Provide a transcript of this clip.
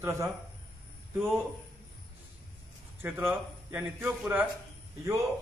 छ, त्यो क्षेत्र यानि त्यो कुरा यो।